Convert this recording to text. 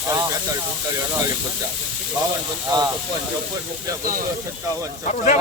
45, 45, 48, 50, 52, 55, 56, 56 રૂપિયા, 257, 57.